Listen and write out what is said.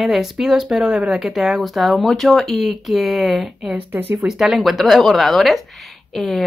Me despido, espero de verdad que te haya gustado mucho y que si fuiste al encuentro de bordadores,